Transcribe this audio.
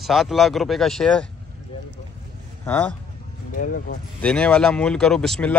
7 लाख रुपए का शेयर। हाँ देने वाला मूल करो बिस्मिल्लाह।